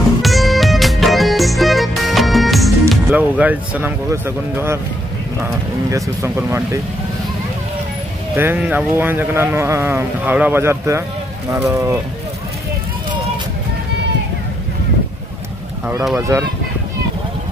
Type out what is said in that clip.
ᱦᱮᱞᱳ ᱜᱟᱭᱤᱡ, ᱥᱟᱱᱟᱢ ᱠᱚᱜᱮ ᱥᱟᱹᱜᱩᱱ ᱡᱚᱦᱟᱨ᱾ ᱤᱧ ᱜᱮ ᱥᱤᱵ ᱥᱚᱝᱠᱚᱨ ᱢᱟᱨᱰᱤ᱾ ᱛᱮᱦᱮᱧ ᱟᱵᱚ ᱦᱮᱡ ᱟᱠᱟᱱᱟ ᱱᱚᱣᱟ ᱦᱟᱣᱲᱟ ᱵᱟᱡᱟᱨ ᱛᱮ᱾ ᱱᱚᱣᱟ ᱫᱚ ᱦᱟᱣᱲᱟ ᱵᱟᱡᱟᱨ᱾